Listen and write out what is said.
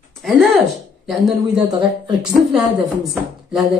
علاش؟ لأن الوداد ركزنا في الهدف نسنا الهدف.